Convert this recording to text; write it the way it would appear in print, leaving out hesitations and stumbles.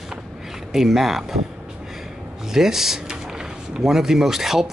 A map. This, one of the most helpful.